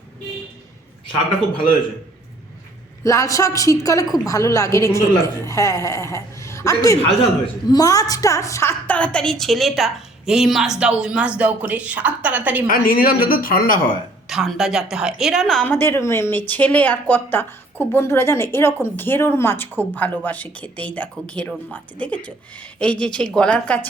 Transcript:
শাকটা খুব ভালো হয়েছে। লাল শাক শীতকালে খুব ভালো লাগে রে খেতে। সুন্দর লাগছে। হ্যাঁ হ্যাঁ হ্যাঁ। আর তুই ঝাল ঝাল হয়েছে। মাছটা সাত তাড়াতাড়ি ছেলেটা এই মাছ দাও ওই মাছ দাও করে সাত তাড়াতাড়ি আর নিয়ে নিলাম যাতে ঠান্ডা হয়। ঠান্ডা যাতে হয়। এরা না আমাদের ছেলে আর কর্তা খুব বন্ধুরা জানে এরকম ঘেরোর মাছ খুব ভালোবাসে খেতে। এই দেখো ঘেরোর মাছ দেখেছো, এই যে সেই গলার কাছে।